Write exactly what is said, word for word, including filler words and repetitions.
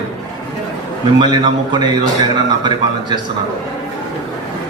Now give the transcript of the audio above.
మిమ్మల్ని నమ్ముకునే ఈరోజు జగనన్న పరిపాలన చేస్తున్నారు.